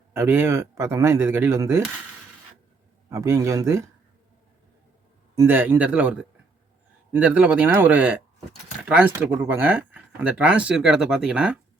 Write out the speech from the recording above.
அப்படியே பார்த்தோம்னா இந்த இதுக்கு அடியில் வந்து அப்படியே இங்கே வந்து இந்த இடத்துல வருது. இந்த இடத்துல பார்த்தீங்கன்னா ஒரு டிரான்சிஸ்டர் போட்டிருப்பாங்க. அந்த டிரான்சிஸ்டர் இருக்க இடத்த பார்த்தீங்கன்னா.